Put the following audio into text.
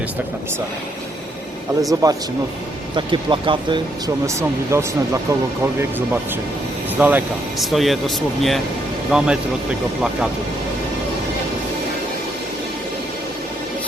Jest tak napisane. Ale zobaczcie, no takie plakaty, czy one są widoczne dla kogokolwiek, zobaczcie, z daleka. Stoję dosłownie 2 metry od tego plakatu.